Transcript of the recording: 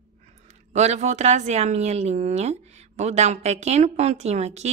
Agora, eu vou trazer a minha linha, vou dar um pequeno pontinho aqui.